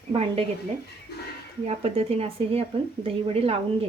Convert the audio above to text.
भांडं घेतलं आहे. या पद्धतीने असे हे आपण दहीवडे लावून घ्यायचे.